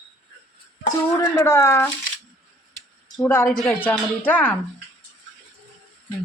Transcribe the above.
ചൂടുണ്ടടാ, ചൂടാറിയിട്ട് കഴിച്ചാൽ മതിട്ടാ.